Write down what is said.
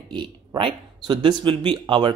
A, right? So this will be our